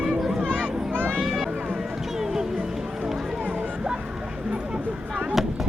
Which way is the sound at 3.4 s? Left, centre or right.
Right.